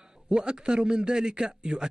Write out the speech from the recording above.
وأكثر من ذلك.